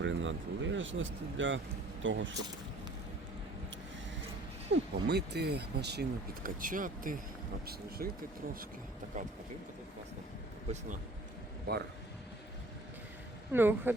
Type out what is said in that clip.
Принадлежності для того, щоб, ну, помити машину, підкачати, обслужити трошки. Така от хатинка тут класна. Написано "бар". Ну,